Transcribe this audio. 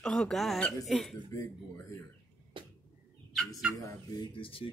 Oh God. This is the big boy here. You see how big this chicken?